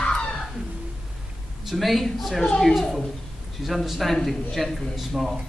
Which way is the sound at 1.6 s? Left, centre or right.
Centre.